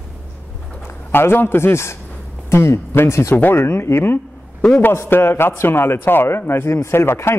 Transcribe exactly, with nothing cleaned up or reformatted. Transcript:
Also, das ist die, wenn Sie so wollen, eben oberste rationale Zahl, nein, es ist eben selber keine.